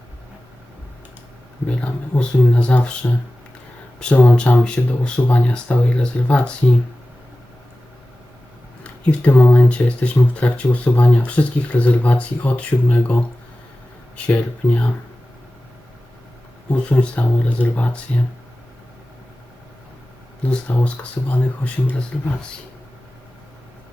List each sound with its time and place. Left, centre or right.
1.6 s speech: centre
4.3 s speech: centre
8.8 s a sound: centre
9.4 s speech: centre
14.3 s speech: centre
16.6 s speech: centre
20.4 s speech: centre